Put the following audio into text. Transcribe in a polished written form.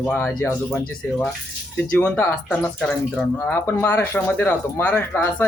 आजी आजोबांची सेवा ते जिवंत असतानाच करा मित्रांनो. आपण महाराष्ट्रामध्ये राहतो. महाराष्ट्र असा.